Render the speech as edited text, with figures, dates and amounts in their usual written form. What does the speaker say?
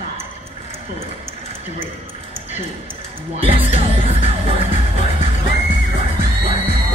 5, 4, 3, 2, 1. Let's go.